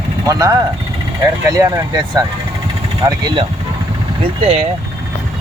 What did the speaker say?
మొన్న ఎక్కడ కళ్యాణ వెంకటేశ్వర స్వామి ఆడికి వెళ్ళాం. వెళ్తే.